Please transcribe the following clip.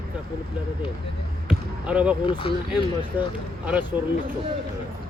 Kulüplere değil. Araba konusunda en başta araç sorunu çok.